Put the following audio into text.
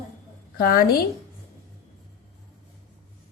కానీ.